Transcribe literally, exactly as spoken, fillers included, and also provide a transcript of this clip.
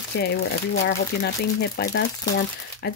day wherever you are. I hope you're not being hit by that storm. I